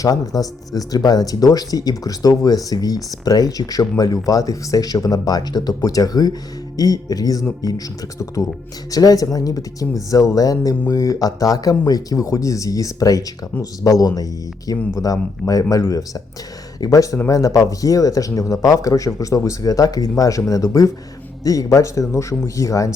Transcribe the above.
Вона стрибає на цій дошці і використовує свій спрейчик, щоб малювати все, що вона бачить, тобто потяги і різну іншу інфраструктуру. Стріляється вона ніби такими зеленими атаками, які виходять з її спрейчика, ну, з балона її, яким вона малює все. Як бачите, на мене напав Гейл, я теж на нього напав. Коротше, використовую свої атаки, він майже мене добив. І, як бачите, наношу йому гігантський.